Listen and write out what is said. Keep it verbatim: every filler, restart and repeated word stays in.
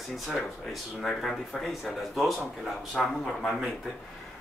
Sinceros, eso es una gran diferencia. Las dos, aunque las usamos normalmente,